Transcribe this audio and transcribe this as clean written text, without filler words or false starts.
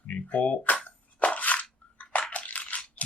그리고.